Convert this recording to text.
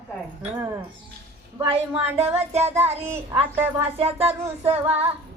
बाई मांडवच्या दारी आत भाषाचा रुसवा.